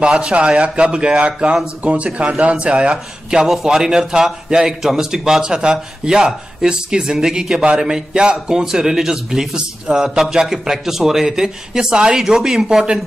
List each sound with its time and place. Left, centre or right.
0.0 s a man's voice: right